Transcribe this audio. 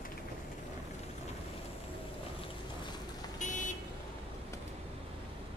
(no speech)